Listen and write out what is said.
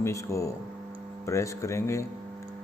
हम इसको प्रेस करेंगे।